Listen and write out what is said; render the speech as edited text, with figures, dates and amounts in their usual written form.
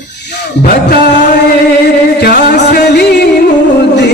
बताए क्या सलीमुद्दीन।